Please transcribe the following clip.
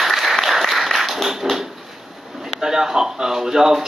大家好，我叫。